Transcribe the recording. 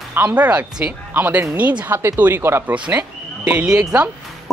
আমরা রাখছি আমাদের নিজ হাতে তৈরি করা প্রশ্নে ডেইলি এক্সাম।